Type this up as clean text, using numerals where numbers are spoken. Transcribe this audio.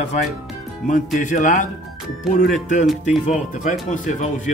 Vai manter gelado, o poliuretano que tem em volta vai conservar o gelo.